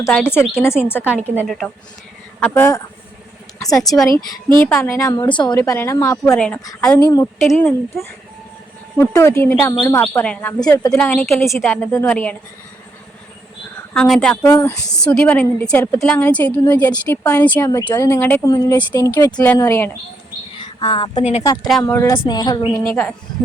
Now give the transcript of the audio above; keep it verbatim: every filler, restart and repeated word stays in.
ചെറുതായിട്ട് ചിരിക്കുന്ന സീൻസൊക്കെ കാണിക്കുന്നുണ്ട് കേട്ടോ. അപ്പോൾ സച്ചി പറയും, നീ പറഞ്ഞതിന് അമ്മോട് സോറി പറയണം, മാപ്പ് പറയണം. അത് നീ മുട്ടിൽ നിന്നിട്ട് മുട്ട് കൊത്തി നിന്നിട്ട് അമ്മോട് മാപ്പ് പറയണം. നമ്മൾ ചെറുപ്പത്തിൽ അങ്ങനെയൊക്കെയല്ലേ ചെയ്തായിരുന്നത് എന്ന് പറയാണ്. അങ്ങനത്തെ. അപ്പോൾ ശ്രുതി പറയുന്നുണ്ട്, ചെറുപ്പത്തിൽ അങ്ങനെ ചെയ്തു എന്ന് വിചാരിച്ചിട്ട് ഇപ്പം അങ്ങനെ ചെയ്യാൻ പറ്റുമോ? അത് നിങ്ങളുടെയൊക്കെ മുന്നിൽ വെച്ചിട്ട് എനിക്ക് പറ്റില്ല എന്ന് പറയാണ്. ആ, അപ്പം നിനക്ക് അത്ര അമ്മയോടുള്ള സ്നേഹമുള്ളൂ നിന്നെ.